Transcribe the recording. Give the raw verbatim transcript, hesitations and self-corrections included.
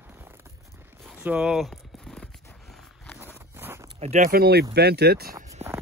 So I definitely bent it.